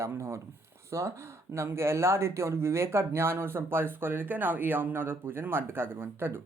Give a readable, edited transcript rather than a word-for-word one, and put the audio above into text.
ಅಮ್ಮನವರು. ಸೊ ನಮಗೆ ಎಲ್ಲ ರೀತಿಯ ಒಂದು ವಿವೇಕ ಜ್ಞಾನವನ್ನು ಸಂಪಾದಿಸ್ಕೊಳ್ಳಲಿಕ್ಕೆ ನಾವು ಈ ಅಮ್ಮನವರ ಪೂಜೆ ಮಾಡಬೇಕಾಗಿರುವಂಥದ್ದು.